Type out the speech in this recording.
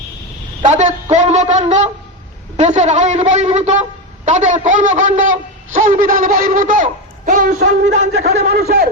তাদের কর্মকাণ্ড দেশের আইন বহির্ভূত, তাদের কর্মকাণ্ড সংবিধান বহির্ভূত। কারণ সংবিধান যেখানে মানুষের।